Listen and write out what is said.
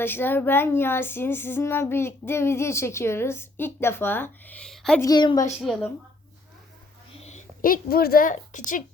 Arkadaşlar, ben Yasin. Sizinle birlikte video çekiyoruz. İlk defa. Hadi gelin başlayalım. İlk burada küçük.